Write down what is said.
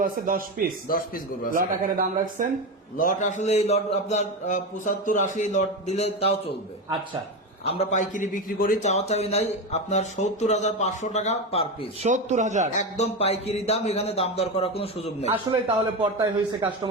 আছে 10 piece. 10 piece গরু আছে। লট আকারে দাম রাখছেন? লট আসলে এই লট আপনার 75-80 লট দিলে তাও চলবে। আচ্ছা, আমরা পাইকারি বিক্রি করি, চাওয়া চাওয়ি নাই। আপনার 70,500 টাকা পার পিস। 70,000 একদম পাইকারি দাম, এখানে দাম দর করার কোনো সুযোগ নেই। আসলে তাহলে পর্তায় হয়েছে কাস্টমার।